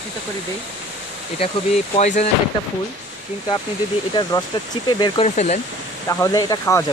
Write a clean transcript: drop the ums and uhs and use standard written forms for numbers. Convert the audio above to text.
করে দিই। এটা খুবই পয়জনাস একটা ফুল, কিন্তু আপনি যদি এটার রসটা চিপে বের করে ফেলেন তাহলে এটা খাওয়া যাবে।